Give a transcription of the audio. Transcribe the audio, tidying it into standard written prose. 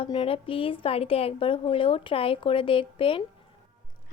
আপনারা প্লিজ বাড়িতে একবার হলেও ট্রাই করে দেখবেন।